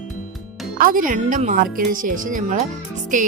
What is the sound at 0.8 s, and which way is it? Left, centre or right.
Speech, right.